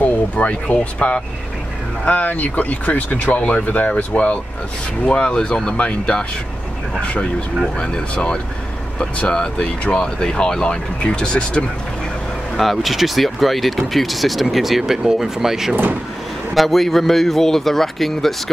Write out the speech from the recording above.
4 brake horsepower. And you've got your cruise control over there as well, as well as on the main dash. I'll show you as we walk around the other side. But the Highline computer system, which is just the upgraded computer system, gives you a bit more information. Now we remove all of the racking that